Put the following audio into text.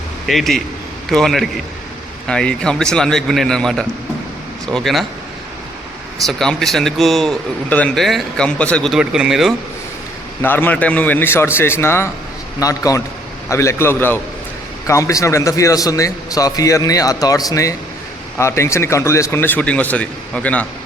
80 200కి. ఈ కాంపిటీషన్లో అన్వేక్ విన్ అయింది అనమాట. సో ఓకేనా? సో కాంపిటీషన్ ఎందుకు ఉంటుందంటే కంపల్సరీ గుర్తుపెట్టుకుని మీరు, నార్మల్ టైం నువ్వు ఎన్ని షార్ట్స్ చేసినా not count, అవి లెక్కలోకి రావు. కాంపిటీషన్ అప్పుడు ఎంత ఫియర్ వస్తుంది? సో ఆ ఫియర్ని, ఆ థాట్స్ని, ఆ టెన్షన్ని కంట్రోల్ చేసుకుంటే షూటింగ్ వస్తుంది. ఓకేనా?